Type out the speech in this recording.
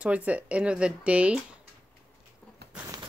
Towards the end of the day.